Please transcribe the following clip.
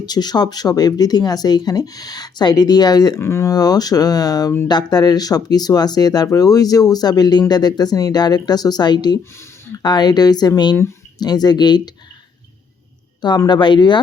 সব সব এভরিথিং আছে এখানে। সাইডে দিয়ে ডাক্তারের সব কিছু আছে। তারপরে ওই যে উঁচা বিল্ডিংটা দেখতেছেন, এটা আরেকটা সোসাইটি। আর এটা হইছে মেইন এই যে গেট। তো আমরা বাইরে।